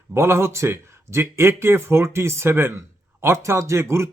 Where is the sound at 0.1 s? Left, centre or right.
Right.